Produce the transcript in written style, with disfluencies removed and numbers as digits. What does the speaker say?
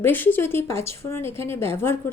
বেশি যদি পাঁচফোড়ন এখানে ব্যবহার করে।